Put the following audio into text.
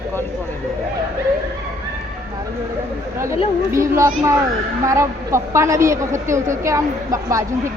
કોની કોની જોડે? મારી જોડે તો મિત્ર બી બ્લોકમાં મારા પપ્પાના બી એક વખત એવું થયું કે આમ બાજુમાંથી.